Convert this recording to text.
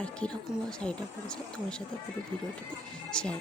আর কীরকমভাবে শাড়িটা পরেছে তোমার সাথে পুরো ভিডিওটাতে শেয়ার।